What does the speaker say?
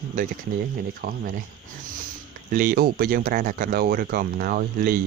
ដូចតែគ្នាមានន័យខុសមែនទេ？លីឧបើយើងប្រែថាកាដូឬក៏អំណោយលី។